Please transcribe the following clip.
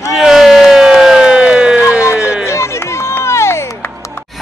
Yay! Danny boy!